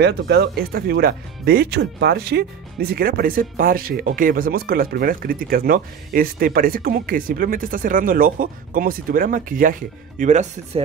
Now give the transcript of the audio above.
Había tocado esta figura. De hecho, el parche ni siquiera parece parche. Ok, empecemos con las primeras críticas, ¿no? Parece como que simplemente está cerrando el ojo, como si tuviera maquillaje y hubiera